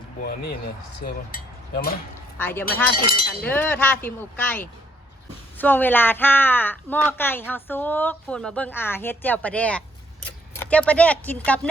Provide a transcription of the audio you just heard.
บัวนี่เนี่ยเสื้อมันเดี๋ยวมา ไปเดี๋ยวมาท่าซิมกันเด้อท่าซิมอบไก่ ช่วงเวลาท่าหม้อไก่เฮาซุกพูนมาเบิ่งอาเฮ็ดแจ่วปลาแดก แจ่วปลาแดกกินกับ